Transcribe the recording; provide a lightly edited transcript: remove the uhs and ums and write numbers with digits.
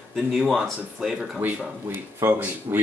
The nuance of flavor comes from. Folks, we